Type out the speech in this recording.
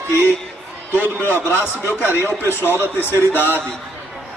Aqui todo o meu abraço e meu carinho ao pessoal da terceira idade.